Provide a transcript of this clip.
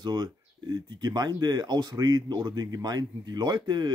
Die Gemeinde ausreden oder den Gemeinden die Leute.